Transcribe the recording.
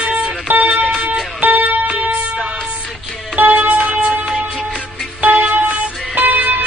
Listen, I don't wanna let you down. It starts again. Start to think it could be fizzling.